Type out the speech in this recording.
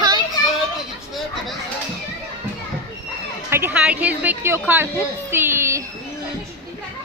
Hadi herkes bekliyor Karhutsi.